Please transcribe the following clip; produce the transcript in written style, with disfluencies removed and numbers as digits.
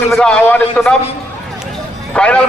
ఆహ్వానిస్తున్నాం. ఫైనల్.